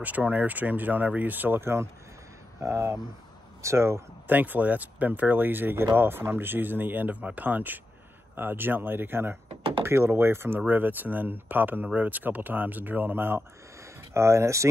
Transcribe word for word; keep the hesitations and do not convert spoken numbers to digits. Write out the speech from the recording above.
Restoring Airstreams, you don't ever use silicone. Um, so thankfully that's been fairly easy to get off, and I'm just using the end of my punch uh, gently to kind of peel it away from the rivets and then popping the rivets a couple times and drilling them out. Uh, and it seems